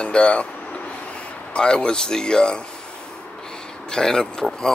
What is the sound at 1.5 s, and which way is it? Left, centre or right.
Speech, centre.